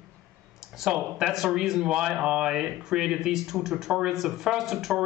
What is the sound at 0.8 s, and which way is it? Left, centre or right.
Speech, centre.